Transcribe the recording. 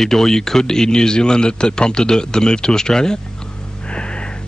All you could in New Zealand that prompted the move to Australia?